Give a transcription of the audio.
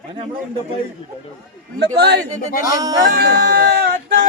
ഉണ്ടപ്പായി.